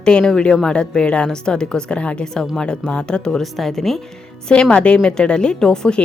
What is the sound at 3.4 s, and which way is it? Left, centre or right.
Speech, centre.